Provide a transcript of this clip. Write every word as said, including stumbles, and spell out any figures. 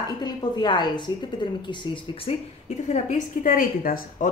Είτε λιποδιάλυση, είτε επιδερμική σύσφυξη, είτε θεραπείες κυτταρίτιδας.